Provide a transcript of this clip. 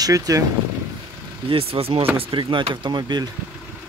Пишите. Есть возможность пригнать автомобиль.